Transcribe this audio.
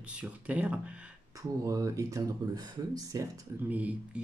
Sur terre pour éteindre le feu, certes, mais